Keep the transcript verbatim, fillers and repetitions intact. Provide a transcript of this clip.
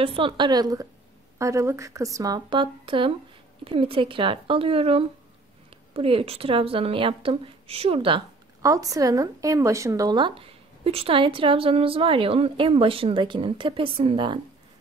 Son aralık, aralık kısma battım. İpimi tekrar alıyorum. Buraya üç trabzanımı yaptım. Şurada alt sıranın en başında olan üç tane trabzanımız var ya, onun en başındakinin tepesinden.